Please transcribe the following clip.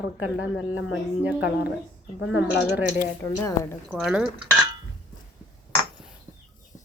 കണ്ട നല്ല മഞ്ഞ കളറ്. അപ്പം നമ്മളത് റെഡി ആയിട്ടുണ്ട്, അതെടുക്കുവാണ്.